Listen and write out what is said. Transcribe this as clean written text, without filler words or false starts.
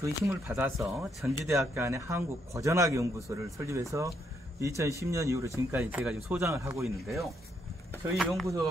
그 힘을 받아서 전주대학교 안에 한국고전학연구소를 설립해서 2010년 이후로 지금까지 제가 지금 소장을 하고 있는데요. 저희 연구소가